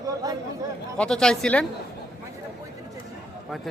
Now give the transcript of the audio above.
কত চাইছিলেন?